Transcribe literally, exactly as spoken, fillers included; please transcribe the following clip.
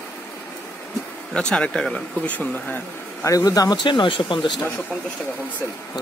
এটা হচ্ছে আরেকটা কালার, খুবই সুন্দর। হ্যাঁ, আর এগুলোর দাম হচ্ছে নয়শো পঞ্চাশ টাকা। নয়শো পঞ্চাশ টাকা হোলসেল।